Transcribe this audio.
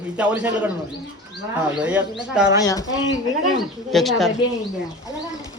ત્યાં ઓલી સાઈડ લગાડવાનો છે. હા, તો એક સ્ટાર અહીંયા, એક સ્ટાર.